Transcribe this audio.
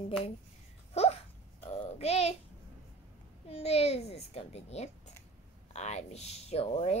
And then, whew, okay. This is convenient. I'm sure.